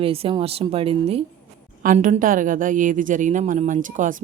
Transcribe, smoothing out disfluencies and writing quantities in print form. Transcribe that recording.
వేసాం, వర్షం పడింది. అంటుంటారు కదా, ఏది జరిగినా మన మంచి కోసం.